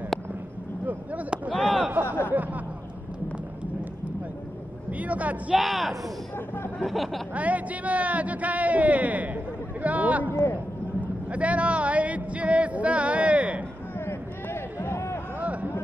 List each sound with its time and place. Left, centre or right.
0.8 s a sound: right
2.1 s speech: right
4.9 s speech: right
5.6 s speech: centre
7.3 s a man's voice: right
10.3 s a man's voice: left
11.3 s speech: right
13.9 s a sound: left
15.4 s a sound: right